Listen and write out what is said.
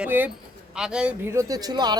আগের ভিডিওতে ছিল।